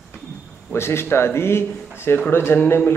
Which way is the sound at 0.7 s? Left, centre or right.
Left.